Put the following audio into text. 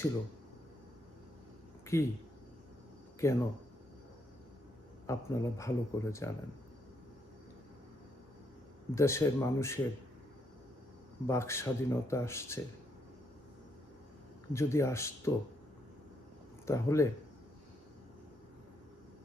ছিল কি, কেন, আপনারা ভালো করে জানেন। দেশের মানুষের বাক স্বাধীনতা আসছে, যদি আসতো তাহলে।